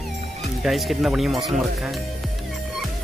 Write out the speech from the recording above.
Guys कितना बढ़िया मौसम रखा है।